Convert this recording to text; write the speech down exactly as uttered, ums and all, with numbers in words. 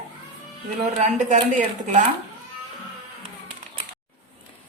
இதில் ஒரு ரெண்டு கரண்டி எடுத்துக்கலாம்.